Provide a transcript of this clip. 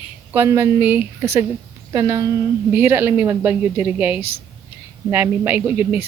Kuan man mi kasag kanang bihira lang mi magbagyo diri, guys. Nami maigo jud mi.